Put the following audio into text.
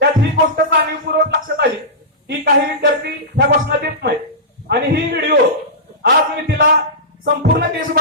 त्यात ही गोष्ट जाणीवपूर्वक लक्षात आली की काही विद्यार्थी ह्या घोषणा देत नाहीत आणि ही व्हिडिओ आज मी तिला संपूर्ण देशभर.